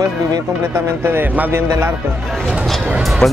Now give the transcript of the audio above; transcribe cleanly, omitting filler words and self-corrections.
Puedes vivir completamente más bien del arte. Pues.